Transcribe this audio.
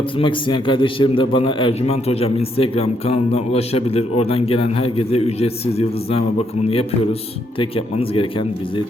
Yaptırmak isteyen kardeşlerim de bana Ercüment Hocam Instagram kanalından ulaşabilir. Oradan gelen herkese ücretsiz yıldızname bakımını yapıyoruz. Tek yapmanız gereken bizi